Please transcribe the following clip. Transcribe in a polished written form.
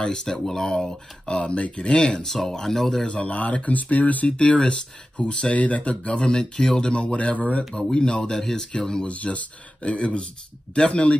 That we'll all make it in. So I know there's a lot of conspiracy theorists who say that the government killed him or whatever, but we know that his killing was just, it was definitely